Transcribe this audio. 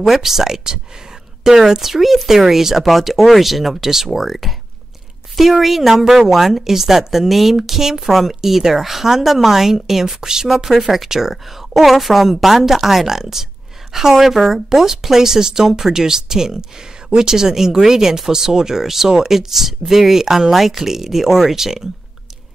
Website. There are three theories about the origin of this word. Theory number one is that the name came from either Handa Mine in Fukushima Prefecture or from Banda Islands. However, both places don't produce tin, which is an ingredient for soldiers, so it's very unlikely the origin.